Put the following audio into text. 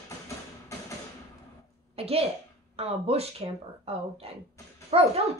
I get it. I'm a bush camper. Oh, dang. Bro, don't.